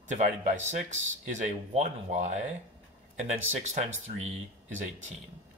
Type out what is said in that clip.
Divided by 6 is a 1y, and then 6 times 3 is 18.